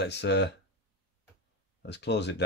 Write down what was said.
Let's close it down.